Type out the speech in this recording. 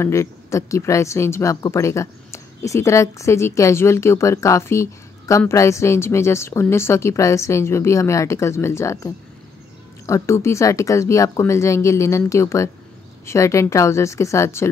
तक की price range में आपको पड़ेगा। इसी तरह से जी कैजुअल के ऊपर काफ़ी कम प्राइस रेंज में, जस्ट 1900 की प्राइस रेंज में भी हमें आर्टिकल्स मिल जाते हैं। और to piece articles भी आपको मिल जाएंगे लिनन के ऊपर, shirt and trousers के साथ।